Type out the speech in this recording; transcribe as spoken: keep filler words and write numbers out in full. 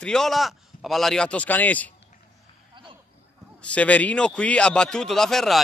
Triola, la palla arriva a Toscanesi. Severino qui abbattuto da Ferrari.